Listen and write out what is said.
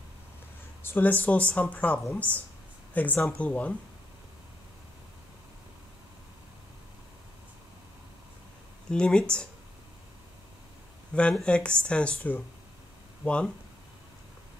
So let's solve some problems. Example 1. Limit when x tends to 1.